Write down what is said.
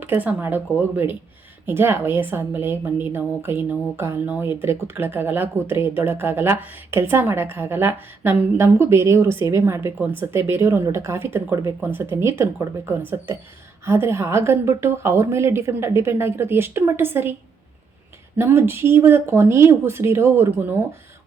ಕೆಲಸ ಮಾಡೋಕ್ಕೆ ಹೋಗಬೇಡಿ. ನಿಜ, ವಯಸ್ಸಾದಮೇಲೆ ಮಂಡಿ ನೋವು, ಕೈ ನೋವು, ಕಾಲು ನೋವು, ಎದ್ದರೆ ಕೂತ್ಕೊಳ್ಳೋಕ್ಕಾಗಲ್ಲ, ಕೂತ್ರೆ ಎದ್ದೊಳಕ್ಕಾಗಲ್ಲ, ಕೆಲಸ ಮಾಡೋಕ್ಕಾಗಲ್ಲ. ನಮಗೂ ಬೇರೆಯವರು ಸೇವೆ ಮಾಡಬೇಕು ಅನಿಸುತ್ತೆ, ಬೇರೆಯವರು ಒಂದು ಲೋಟ ಕಾಫಿ ತಂದು ಕೊಡಬೇಕು ಅನಿಸುತ್ತೆ, ನೀರು ತಂದು ಕೊಡಬೇಕು ಅನಿಸುತ್ತೆ. ಆದರೆ ಹಾಗನ್ಬಿಟ್ಟು ಅವ್ರ ಮೇಲೆ ಡಿಪೆಂಡ್ ಆಗಿರೋದು ಎಷ್ಟು ಮಟ್ಟ ಸರಿ? ನಮ್ಮ ಜೀವದ ಕೊನೆ ಉಸಿರಿರೋವರೆಗೂ.